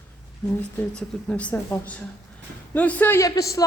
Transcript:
Мені здається, тут не все ваше. Ну все, я пішла.